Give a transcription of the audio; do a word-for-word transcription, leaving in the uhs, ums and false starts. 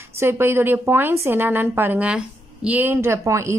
So இப்போ இதோடைய points என்னென்னு பாருங்கள். ஏன்ற பாயிண்ட்.